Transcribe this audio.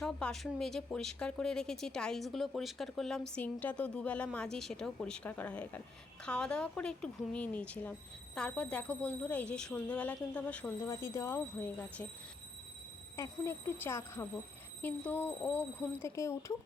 সব বাসন মেজে পরিষ্কার করে রেখেছি, টাইলসগুলো পরিষ্কার করলাম, সিঙ্কটা তো দুবেলা মাজি, সেটাও পরিষ্কার করা হয়ে গেল। খাওয়া দাওয়া করে একটু ঘুমিয়ে নিয়েছিলাম। তারপর দেখো বন্ধুরা, এই যে সন্ধেবেলা কিন্তু আমার সন্ধেবাতি দেওয়াও হয়ে গেছে। এখন একটু চা খাবো, কিন্তু ও ঘুম থেকে উঠুক।